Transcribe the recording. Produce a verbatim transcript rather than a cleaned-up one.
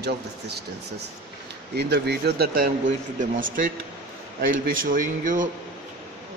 Of resistances. In the video that I am going to demonstrate, I will be showing you.